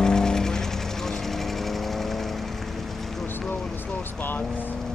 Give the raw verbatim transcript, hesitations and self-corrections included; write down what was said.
Go, go slow in the slow spots.